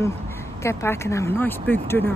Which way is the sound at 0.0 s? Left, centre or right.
Centre.